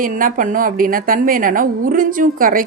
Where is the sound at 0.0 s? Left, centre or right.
Right.